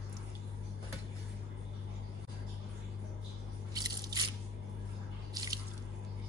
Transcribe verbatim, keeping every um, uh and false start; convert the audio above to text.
(no speech)